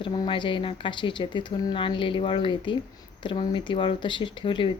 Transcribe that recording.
तर मग माझ्या आईना काशीच्या तिथून आणलेली वाळू येते, तर मग मी ती वाळू तशीच ठेवली होती.